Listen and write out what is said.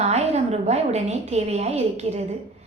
1000 ரூபாய் உடனே தேவையாய் இருக்கிறது.